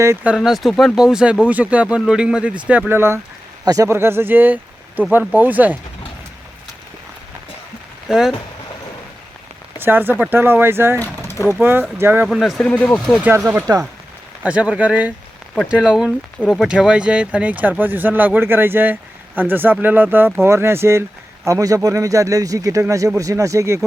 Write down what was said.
आहेत, कारण आज तुफान पाऊस आहे. बघू शकतो आपण, लोडिंगमध्ये दिसते आपल्याला अशा प्रकारचं जे तुफान पाऊस आहे. तर चारचा पट्टा लावायचा आहे. रोपं ज्यावेळी आपण नर्सरीमध्ये बघतो चारचा पट्टा, अशा प्रकारे पट्टे लावून रोपं ठेवायचे आहेत आणि एक 4-5 दिवसांनी लागवड करायची आहे. आणि जसं आपल्याला आता फवारणी असेल, अमावस्या पौर्णिमेच्या आदल्या दिवशी कीटकनाशक, बुरशीनाशक एकूण.